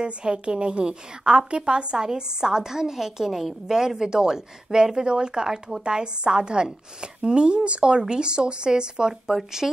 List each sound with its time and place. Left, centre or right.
0.0 s a woman's voice: right
9.3 s speech: centre